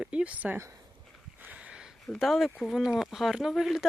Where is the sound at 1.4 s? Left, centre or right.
Right.